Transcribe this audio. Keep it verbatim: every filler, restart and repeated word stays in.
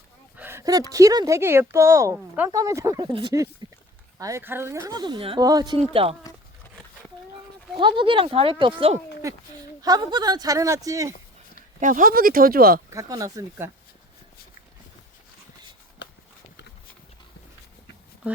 근데 길은 되게 예뻐. 깜깜해서 그런지. 아예 가로등이 하나도 없냐? 와, 진짜. 화북이랑 다를 게 없어. 화북보다는 잘해놨지. 야, 화북이 더 좋아. 갖고 놨으니까.